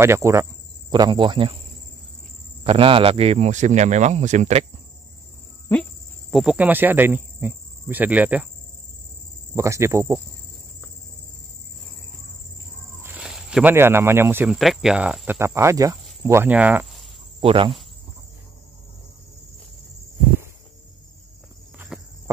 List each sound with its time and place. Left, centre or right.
0.0 s speech: centre
2.6 s speech: right
5.7 s speech: centre
6.3 s cricket: centre
9.6 s cricket: centre
13.0 s speech: centre
17.4 s cricket: right
21.7 s cricket: centre